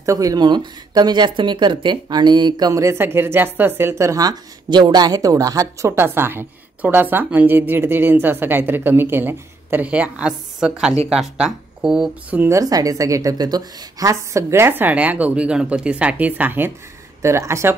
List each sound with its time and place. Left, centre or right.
0.0 s speech: right
2.8 s a woman's voice: right
4.1 s a woman's voice: right
5.9 s a woman's voice: right; by 12.4 s centre
12.4 s a woman's voice: right
17.2 s speech: right